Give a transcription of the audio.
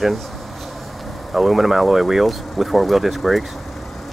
Aluminum alloy wheels with four-wheel disc brakes.